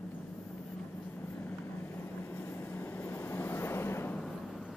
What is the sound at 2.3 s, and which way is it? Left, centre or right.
Vehicle, left.